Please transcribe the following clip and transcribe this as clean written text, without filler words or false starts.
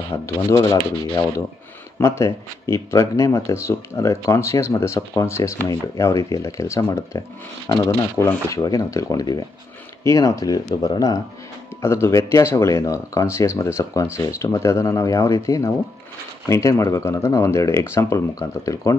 ದ್ವಂದ್ವಗಳಾದರೂ ಯಾವುದು, ಮತ್ತು ಈ ಪ್ರಜ್ಞೆ ಮತ್ತು ಅಂದರೆ ಕಾನ್ಷಿಯಸ್ ಮತ್ತು ಸಬ್ಕಾನ್ಷಿಯಸ್ ಮೈಂಡ್ ಯಾವ ರೀತಿಯೆಲ್ಲ ಕೆಲಸ ಮಾಡುತ್ತೆ ಅನ್ನೋದನ್ನು ಕೂಲಂಕುಷವಾಗಿ ನಾವು ತಿಳ್ಕೊಂಡಿದ್ದೀವಿ. ಈಗ ನಾವು ತಿಳಿದು ಬರೋಣ ಅದರದ್ದು ವ್ಯತ್ಯಾಸಗಳೇನು, ಕಾನ್ಷಿಯಸ್ ಮತ್ತು ಸಬ್ಕಾನ್ಷಿಯಸ್ಟು, ಮತ್ತು ಅದನ್ನು ನಾವು ಯಾವ ರೀತಿ ನಾವು ಮೇಂಟೈನ್ ಮಾಡಬೇಕು ಅನ್ನೋದನ್ನು ಒಂದೆರಡು ಎಕ್ಸಾಂಪಲ್ ಮುಖಾಂತರ ತಿಳ್ಕೊಂಡು.